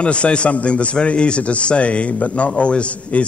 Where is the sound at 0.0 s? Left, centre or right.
Left.